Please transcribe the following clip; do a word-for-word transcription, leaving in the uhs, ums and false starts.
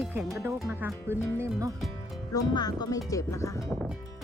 แข็งกระโดกนะคะ พื้นนิ่มๆเนาะ ล้มมาก็ไม่เจ็บนะคะ